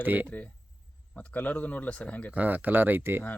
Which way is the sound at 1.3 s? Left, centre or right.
Left.